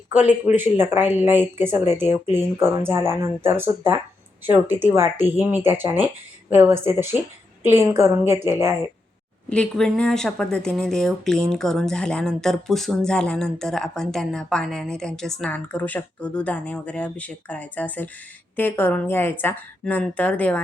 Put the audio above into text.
इतकं लिक्विड शिल्लक राहिलेलं आहे. इतके सगळे देव क्लीन करून झाल्यानंतरसुद्धा शेवटी ती वाटीही मी त्याच्याने व्यवस्थित अशी क्लीन करून घेतलेली आहे. लिक्विडने अशा पद्धतीने देव क्लीन करून झाल्यानंतर, पुसून झाल्यानंतर आपण त्यांना पाण्याने त्यांचे स्नान करू शकतो. दुधाने वगैरे अभिषेक करायचा असेल ते करून घ्यायचा. नंतर देवा.